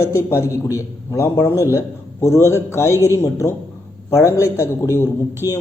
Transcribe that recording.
பாதிக்கக்கூடிய முலாம்பழம்னு இல்லை, பொதுவாக காய்கறி மற்றும் பழங்களை தாக்கக்கூடிய ஒரு முக்கிய.